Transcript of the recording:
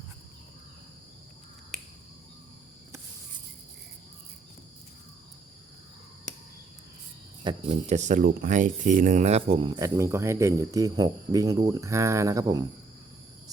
แอดมินจะสรุปให้อีกทีหนึ่งนะครับผม แอดมินก็ให้เด่นอยู่ที่ 6 วิ่งรูด 5 นะครับผม